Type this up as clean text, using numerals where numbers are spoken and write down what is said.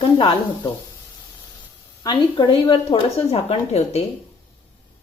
लाल होतो. आणि कढईवर थोडंसं झाकण ठेवते.